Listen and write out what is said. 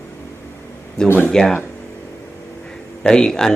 ดูมันยาก แล้วอีกอัน